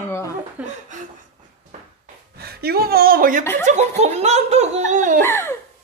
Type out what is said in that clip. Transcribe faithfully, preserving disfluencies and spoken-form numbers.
거야. 이거 봐, 막 예쁜 척 겁나 한다고.